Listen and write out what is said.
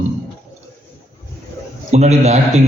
முன்னாடி இந்த ஆக்டிங்.